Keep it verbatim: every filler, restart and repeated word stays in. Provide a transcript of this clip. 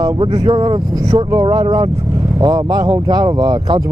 Uh, we're just going on a short little ride around uh, my hometown of uh, Council.